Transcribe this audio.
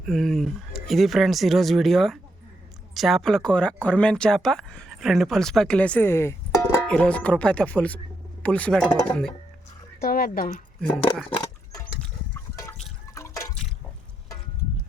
ఇది ఫ్రెండ్స్ ఈరోజు వీడియో. చేపల కూర, కొరమేను చేప 2 పులుసు పక్కలేసి ఈరోజు కృప అయితే పులుసు పెట్టబోతుంది. తోమేద్దాం.